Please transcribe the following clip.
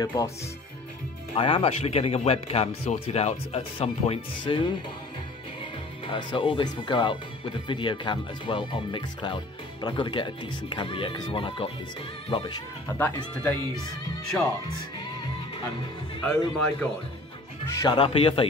Boss. I am actually getting a webcam sorted out at some point soon. So all this will go out with a video cam as well on Mixcloud. But I've got to get a decent camera yet because the one I've got is rubbish. And that is today's chart. And oh my God, shut up in your face.